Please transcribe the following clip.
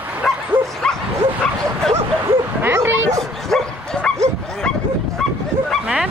Matrix.